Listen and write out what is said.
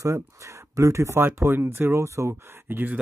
Bluetooth 5.0, so it gives you